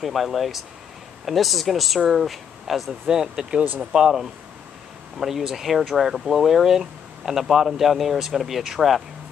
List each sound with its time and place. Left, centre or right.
0.0 s speech: centre
3.1 s speech: centre
5.2 s speech: centre